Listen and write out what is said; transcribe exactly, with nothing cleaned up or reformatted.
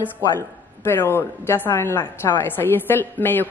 Es cuál, pero ya saben la chava esa. Y este el medio.